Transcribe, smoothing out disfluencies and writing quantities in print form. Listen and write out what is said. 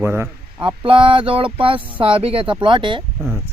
बरं. आपला जवळपास 6 बिघ्याचा प्लॉट आहे.